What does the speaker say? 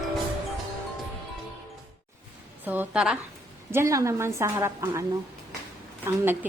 So tara, dyan lang naman sa harap ang ano, ang nagti.